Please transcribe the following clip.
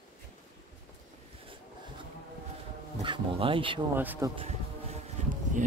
Мушмула еще у вас тут.